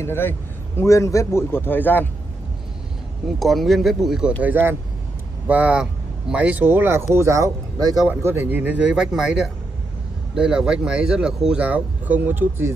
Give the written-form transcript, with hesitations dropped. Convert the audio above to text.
Ở đây nguyên vết bụi của thời gian, còn nguyên vết bụi của thời gian và máy số là khô ráo. Đây các bạn có thể nhìn thấy dưới vách máy đấy ạ. Đây là vách máy rất là khô ráo, không có chút gì.